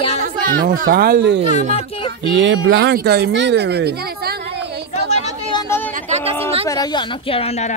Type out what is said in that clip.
No sale. Y es blanca y mire, ve. Pero yo no quiero andar.